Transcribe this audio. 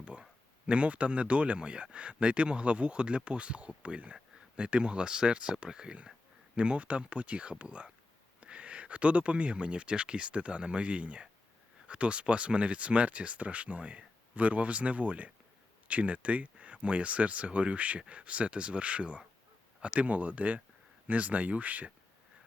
Немов там недоля моя, найти могла вухо для послуху пильне, найти могла серце прихильне, немов там потіха була. Хто допоміг мені в тяжкій з титанами війні? Хто спас мене від смерті страшної, вирвав з неволі? Чи не ти, моє серце горюще, все те звершило? А ти молоде, незнающе.